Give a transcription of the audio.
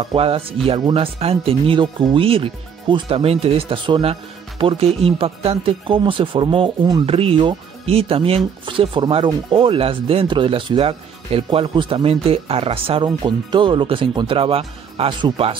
Evacuadas y algunas han tenido que huir justamente de esta zona, porque impactante cómo se formó un río y también se formaron olas dentro de la ciudad, el cual justamente arrasaron con todo lo que se encontraba a su paso.